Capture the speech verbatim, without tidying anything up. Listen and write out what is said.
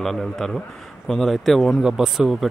వెళ్తారు. కొందరు అయితే ఓన్గా బస్సు.